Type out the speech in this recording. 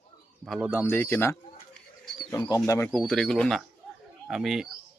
ভালো দাম দিয়ে কেনা, কারণ কম দামের কবুতর এগুলো না। আমি।